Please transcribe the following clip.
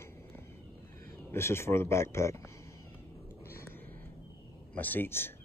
This is for the backpack. My seats.